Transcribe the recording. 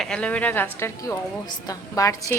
Aloe vera গাছটার কি অবস্থা, বাড়ছে।